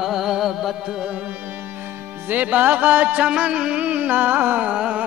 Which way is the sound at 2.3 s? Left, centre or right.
Right.